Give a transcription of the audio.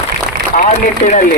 ಆ ನಿಟ್ಟಿನಲ್ಲಿ.